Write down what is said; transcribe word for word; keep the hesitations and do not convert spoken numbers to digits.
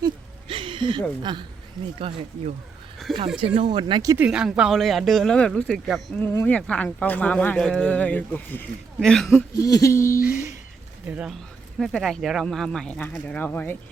อ่ะนี่ก็อยู่คำชะโนดนะ คิดถึงอ่างเปาเลยอ่ะ เดินแล้วแบบรู้สึกแบบมูอยากพาอ่างเปามามากเลย เดี๋ยว เดี๋ยวเราไม่เป็นไร เดี๋ยวเรามาใหม่นะคะเดี๋ยวเราไว้